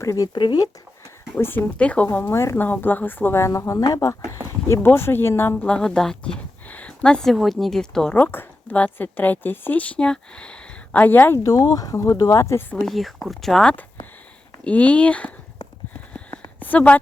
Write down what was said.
Привіт-привіт! Усім тихого, мирного, благословеного неба і Божої нам благодаті. На сьогодні вівторок, 23 січня, а я йду годувати своїх курчат і собачок.